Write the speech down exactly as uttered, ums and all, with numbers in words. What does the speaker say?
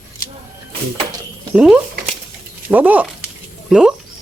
หนู โบโบ หนู